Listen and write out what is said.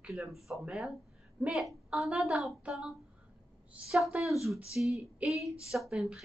Curriculum formel, mais en adaptant certains outils et certaines